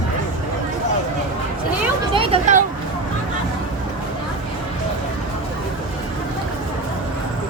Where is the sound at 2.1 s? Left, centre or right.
Right.